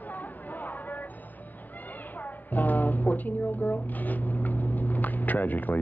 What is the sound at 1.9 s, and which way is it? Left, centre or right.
A woman's voice, left.